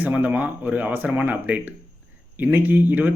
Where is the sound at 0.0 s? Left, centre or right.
Right.